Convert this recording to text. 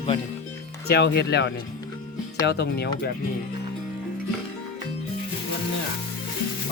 บ่นี่แจ่วเฮ็ดแล้วนี่ แจ่วต้องเหนียวแบบนี้ ส่วนเนื้อ